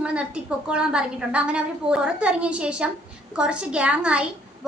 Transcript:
നിങ്ങൾ നിർത്തി പൊക്കോളാൻ പറഞ്ഞിട്ടുണ്ട്. അങ്ങനെ അവർ പുറത്തിറങ്ങിയ ശേഷം കുറച്ച് ഗ്യാങ്ങായി.